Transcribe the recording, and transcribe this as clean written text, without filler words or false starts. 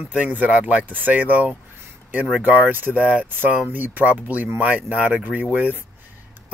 Things that I'd like to say, though, in regards to that, some he probably might not agree with.